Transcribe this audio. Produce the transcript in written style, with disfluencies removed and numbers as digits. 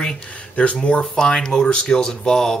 There's more fine motor skills involved.